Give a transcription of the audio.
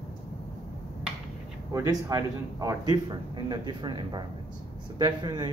Or this hydrogen are different in the different environments. So definitely.